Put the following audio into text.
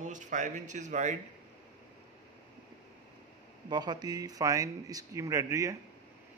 Almost 5 inches wide, बहुत ही fine इसकी embroidery है।